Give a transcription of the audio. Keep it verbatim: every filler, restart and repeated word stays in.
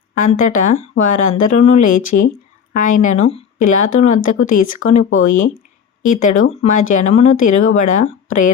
అంతటా వారందరును లేచి ఆయనను పిలాతునొద్దకు తీసుకొని పోయి, ఇతడు మా జనమును తిరగబడ ప్రే.